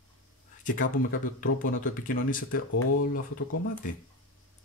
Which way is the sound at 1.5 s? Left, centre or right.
Left.